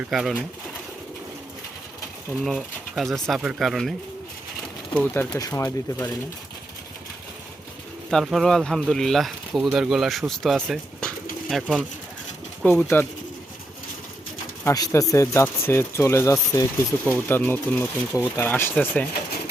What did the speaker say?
কারণে, অন্য কাজের চাপের কারণে কবুতরকে সময় দিতে পারি না। তারপরেও আলহামদুলিল্লাহ কবুতরগুলা সুস্থ আছে। এখন কবুতর আসতেছে, যাচ্ছে, চলে যাচ্ছে, কিছু কবুতর নতুন নতুন কবুতর আসতেছে।